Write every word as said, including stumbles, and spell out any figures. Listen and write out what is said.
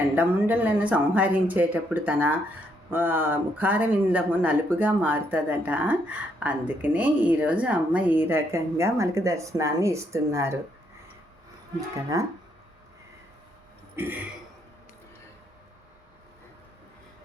చండముండులను సంహరించేటప్పుడు తన ముఖారవిందము నలుపుగా మారుతుందట. అందుకనే ఈరోజు అమ్మ ఈ రకంగా మనకు దర్శనాన్ని ఇస్తున్నారు ఇక్కడ.